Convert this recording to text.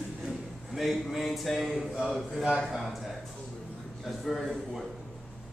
Maintain good eye contact. That's very important.